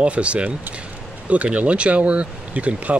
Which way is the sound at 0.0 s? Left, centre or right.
Right.